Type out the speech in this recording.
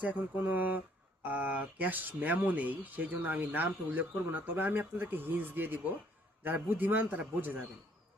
এখন কোনো cash memo নেই, সেই জন্য আমি নামটা উল্লেখ করবো না, তবে আমি আপনাদেরকে হিন্টস দিয়ে দিব, যারা বুদ্ধিমান তারা বুঝে যাবেন।